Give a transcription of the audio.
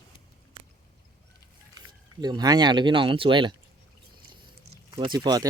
เริ่มหายากเลยพี่น้องมันสวยเหรอ ว่าสิพอแต่